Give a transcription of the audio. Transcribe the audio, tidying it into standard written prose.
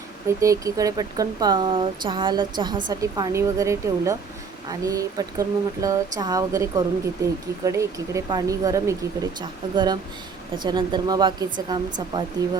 मग इथे एकीकडे पटकन चहासाठी पाणी वगैरे ठेवलं आणि पटकन मग म्हटलं चहा वगैरे करून घेते. एकीकडे एकीकडे पाणी गरम, एकीकडे चहा गरम. त्याच्यानंतर मग बाकीचं काम चपाती.